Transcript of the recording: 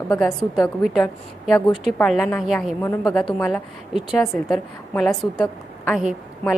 बघा, सूतक, विटळ या गोष्टी पाळल्या नाही आहे. म्हणून बघा, तुम्हाला इच्छा असेल तर मला सूतक आहे, मला.